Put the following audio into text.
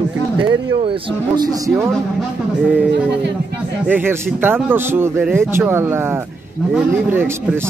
Criterio, es su posición, ejercitando su derecho a la libre expresión.